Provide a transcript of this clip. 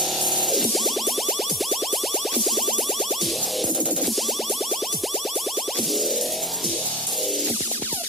(no speech)